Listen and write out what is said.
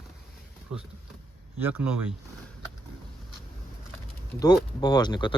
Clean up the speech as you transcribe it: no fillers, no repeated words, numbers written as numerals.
Просто як новий. До багажника.